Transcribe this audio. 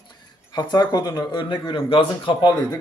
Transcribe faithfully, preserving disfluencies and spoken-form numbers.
Hata kodunu örnek veriyorum, gazın kapalıydı.